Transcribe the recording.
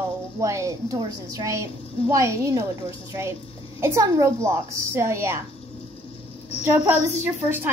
What Doors is, right? Why, you know what Doors is, right? It's on Roblox, so yeah. JoePro, this is your first time.